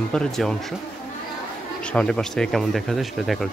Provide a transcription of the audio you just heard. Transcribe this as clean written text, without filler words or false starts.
যে অংশ সামনের পাশ থেকে কেমন দেখা যায় সেটা দেখার।